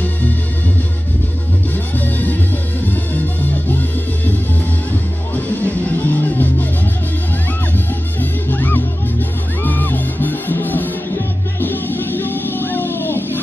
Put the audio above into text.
Ya lo dijimos, está en el parque.